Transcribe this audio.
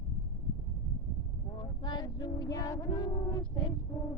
Посаджу я грушечку.